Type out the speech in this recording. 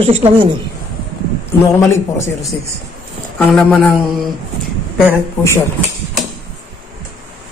Lang yan eh. Normally, 406. Ang laman ng pellet pusher.